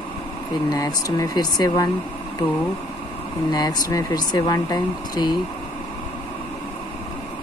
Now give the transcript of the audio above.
फिर नेक्स्ट में फिर से 1 2, फिर नेक्स्ट में फिर से 1 टाइम 3।